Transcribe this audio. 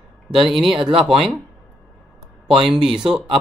Dan ini adalah point B. So,